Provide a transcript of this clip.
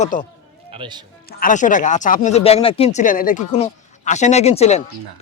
কত? 250 টাকা। আচ্ছা, আপনি যে ব্যাগ না কিনছিলেন, এটা কি কোনো আসে না কিনছিলেন? না।